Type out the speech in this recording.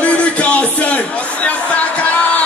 Ne kaa sɛ.